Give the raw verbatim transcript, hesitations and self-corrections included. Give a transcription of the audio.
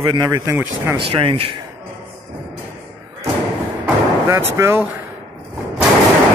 And everything, which is kind of strange. That's Bill.